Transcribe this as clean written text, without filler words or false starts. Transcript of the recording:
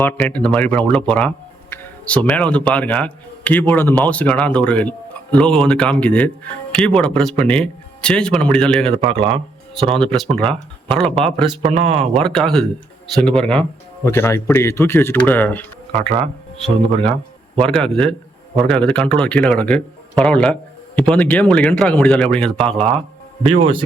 Fortnite இந்த மாதிரி இப்போ நான் உள்ளே போகிறேன். ஸோ மேலே வந்து பாருங்கள், கீபோர்டு அந்த மவுஸுக்கான அந்த ஒரு லோகோ வந்து காமிக்குது. கீபோர்டை ப்ரெஸ் பண்ணி சேஞ்ச் பண்ண முடியுதா இல்லையாங்கிறத பார்க்கலாம். ஸோ நான் வந்து ப்ரெஸ் பண்ணுறேன். பரவாயில்லப்பா, ப்ரெஸ் பண்ணால் ஒர்க் ஆகுது. ஸோ இங்கே பாருங்கள். ஓகே, நான் இப்படி தூக்கி வச்சுட்டு கூட காட்டுறேன். ஸோ இங்கே பாருங்கள், ஒர்க் ஆகுது, ஒர்க் ஆகுது. கண்ட்ரோலர் கீழே கிடக்கு, பரவாயில்ல. இப்போ வந்து கேம் உள்ள என்ட்ரு ஆக முடியுதா இல்லையா அப்படிங்கிறத பார்க்கலாம். பிஓ.